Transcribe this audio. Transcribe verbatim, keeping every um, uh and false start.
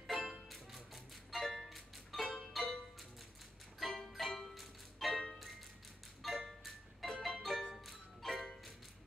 (no speech)